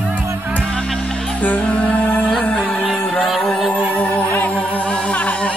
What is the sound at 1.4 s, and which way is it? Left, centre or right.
Music, left.